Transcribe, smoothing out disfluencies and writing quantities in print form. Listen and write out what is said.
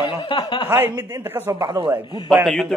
Hay, midda inta ka soo baxdo waaye goodbye. Horta YouTube.